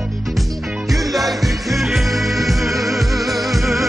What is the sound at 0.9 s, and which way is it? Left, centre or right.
Music, centre.